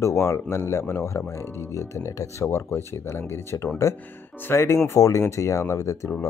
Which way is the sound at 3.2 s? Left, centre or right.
Left.